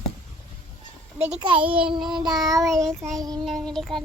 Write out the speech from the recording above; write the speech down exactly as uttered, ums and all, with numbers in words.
ഇവിടെ കഴിയുന്ന. കഴിയുന്ന.